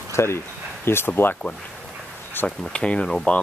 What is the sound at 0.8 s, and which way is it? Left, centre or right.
Speech, left.